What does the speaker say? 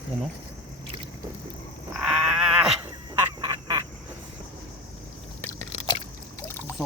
Yan o. Ah!